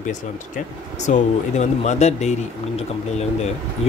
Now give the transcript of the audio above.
பேசலாம்னு இருக்கேன். ஸோ இது வந்து மதர் டெய்ரி அப்படின்ற கம்பெனிலேருந்து.